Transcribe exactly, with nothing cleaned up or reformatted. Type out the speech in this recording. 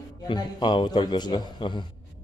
И она летит А, вот так даже, да? Ага.